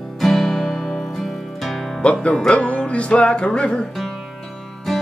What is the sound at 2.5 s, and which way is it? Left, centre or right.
Music, left.